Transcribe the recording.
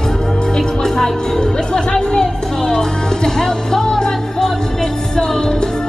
It's what I do, it's what I live for, to help poor unfortunate souls.